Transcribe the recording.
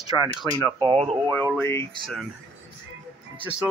Trying to clean up all the oil leaks, and it's just a